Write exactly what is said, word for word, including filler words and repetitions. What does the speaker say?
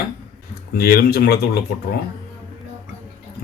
கொஞ்சம் எலுமிச்சம்பழத்தை உள்ளே போட்டுருவோம்.